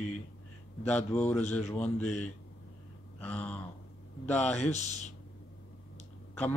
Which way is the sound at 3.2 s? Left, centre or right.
Centre.